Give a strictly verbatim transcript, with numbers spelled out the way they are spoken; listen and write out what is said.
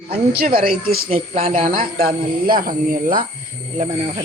അഞ്ച് variety snake plant ആണ്. ഇതാ നല്ല ഭംഗിയുള്ള നല്ല മനോഹര.